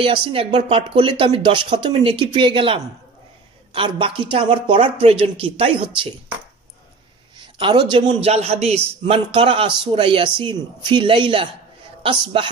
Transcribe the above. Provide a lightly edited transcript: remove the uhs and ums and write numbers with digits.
ইয়াসিন একবার পাঠ করলে তো আমি 10 খতমে নেকি পেয়ে গেলাম, আর বাকিটা আমার পড়ার প্রয়োজন কি? তাই হচ্ছে। আরো যেমন জাল হাদিস, মান কারা সূরা ইয়াসিন ফি লাইলা আসবাহা।